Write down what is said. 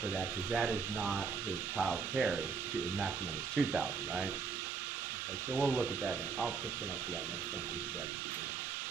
For that, because that is not the child care, the maximum is 2,000, right? Okay, so we'll look at that, I'll pick them up for that next time we look at the budget again.